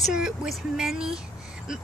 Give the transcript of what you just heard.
With many.